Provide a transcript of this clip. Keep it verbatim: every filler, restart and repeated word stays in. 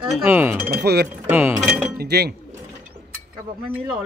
อืม มันฝืด อืม จริง ก็บอกไม่มีหล่อ